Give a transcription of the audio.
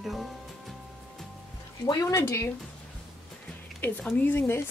What you want to do is, I'm using this.